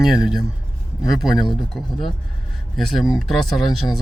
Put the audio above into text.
Нелюдям. Ви поняли, до кого, да? Если траса раніше.